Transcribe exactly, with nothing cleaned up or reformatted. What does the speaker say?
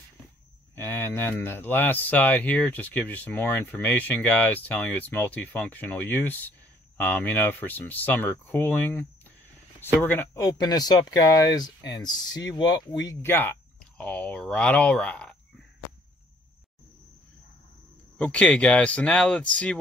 And then the last side here just gives you some more information, guys, telling you it's multifunctional use, um, you know, for some summer cooling. So we're gonna open this up, guys, and see what we got. All right, all right. Okay, guys, so now let's see